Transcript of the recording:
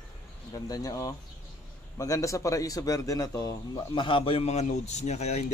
Ang ganda niya oh. Maganda sa Paraiso Verde na to, mahaba yung mga nodes niya kaya hindi